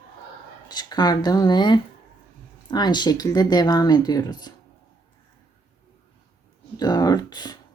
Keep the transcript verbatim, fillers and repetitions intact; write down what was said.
Çıkardım ve aynı şekilde devam ediyoruz. dört.